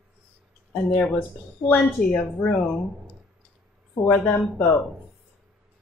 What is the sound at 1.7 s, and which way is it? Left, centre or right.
Speech, left.